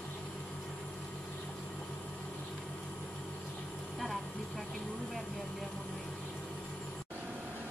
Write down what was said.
Ntar dicuekin dulu biar dia mau naik.